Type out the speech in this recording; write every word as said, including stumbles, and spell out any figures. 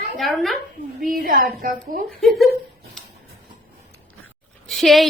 দারুণ না? বিরাট কাকু। সেই।